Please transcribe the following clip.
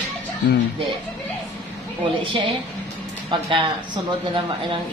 Di, uli siya eh. Pagka sunod na naman ng